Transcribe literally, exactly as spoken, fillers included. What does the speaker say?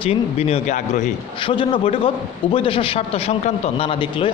চীন বিনিয়োগে আগ্রহী। সৌজন্য বৈঠকত উভয় দেশের স্বার্থ সংক্রান্ত নানা দিক লৈ।